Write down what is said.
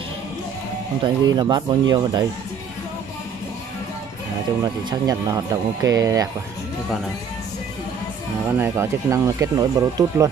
Không thấy ghi là bát bao nhiêu ở đây. Nói chung là chỉ xác nhận là hoạt động ok đẹp rồi. Chứ còn là con này có chức năng là kết nối Bluetooth luôn.